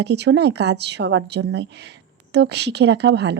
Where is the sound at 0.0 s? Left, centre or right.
Right.